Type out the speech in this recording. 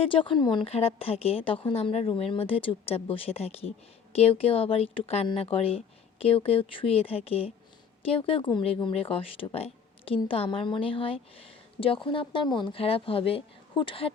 যখন মন খারাপ থাকে তখন আমরা রুমের মধ্যে চুপচাপ বসে থাকি। কেউ কেউ আবার একটু কান্না করে, কেউ কেউ শুয়ে থাকে, কেউ কেউ গুমড়ে গুমড়ে কষ্ট পায়। কিন্তু আমার মনে হয় যখন আপনার মন খারাপ হবে হুটহাট।